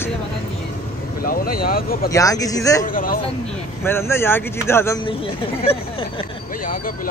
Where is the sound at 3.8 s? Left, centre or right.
Centre.